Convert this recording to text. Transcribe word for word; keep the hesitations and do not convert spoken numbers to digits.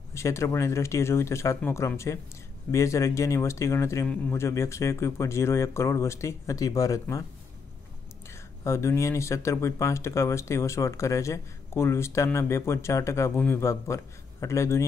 ક્ષેત્રફળની દ્રષ્ટિએ જોઈએ તો સાતમો ક્રમ છે. બે હજાર અગિયારની વસ્તી ગણતરી મુજબ એકસો એકવીસ પોઈન્ટ ઝીરો એક કરોડ વસ્તી હતી ભારતમાં. દુનિયાની સત્તર પોઈન્ટ પાંચ ટકા વસ્તી વસવાટ કરે છે, કુલ વિસ્તારના બે પોઈન્ટ ચાર ટકા ભૂમિભાગ પર. એટલે દુનિયા.